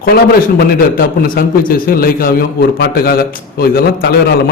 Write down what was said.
Collaboration பண்ணிட்டார் டப்புன்னு Sun பிக்சர்ஸையும் லைக்காவையும் ஒரு பாட்டுக்காக. இதெல்லாம் தலைவரால்.